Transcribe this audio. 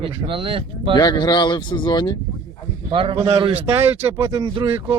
Як грали в сезоні? Понаростаючи, потім другий.